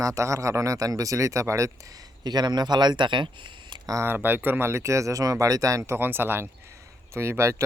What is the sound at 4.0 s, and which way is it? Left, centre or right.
Speech, right.